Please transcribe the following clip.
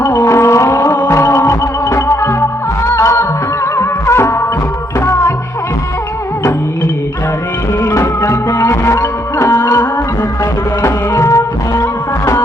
พี่จะรีบจะแจ้งหาเงินไปแดงแต่งสา